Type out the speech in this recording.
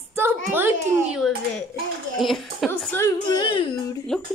Stop poking me with it. You're so rude. Look.